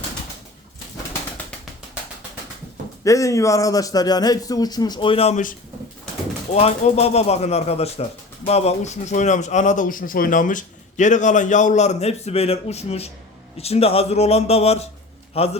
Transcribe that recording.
Dediğim gibi arkadaşlar yani hepsi uçmuş oynamış. O baba bakın arkadaşlar. Baba uçmuş oynamış. Ana da uçmuş oynamış. Geri kalan yavruların hepsi beyler uçmuş. İçinde hazır olan da var. Hazır.